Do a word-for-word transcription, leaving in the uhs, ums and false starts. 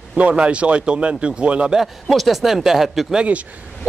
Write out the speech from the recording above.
Normális ajtón mentünk volna be, most ezt nem tehettük meg, és